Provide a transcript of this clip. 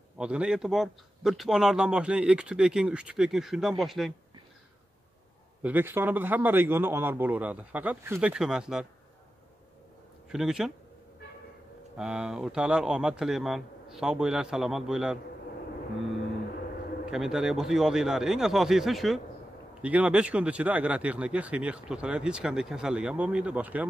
Ozgina e'tibor, bir tup anordan boshlang, 2 tup eking, 3 tup eking, shundan boshlang. O'zbekistonimizda hamma regionda anor bo'laveradi. Faqat kuzda ko'maslar. Shuning uchun o'rtoqlar, omad tilayman. Sog' bo'linglar, salomat bo'linglar. Kommentariya bo'lsa yozinglar. Eng asosiysi shu 25 kun ichida agrotexnika, ximiya qilib tursalar hech qanday kasallik ham bo'lmaydi, boshqa ham.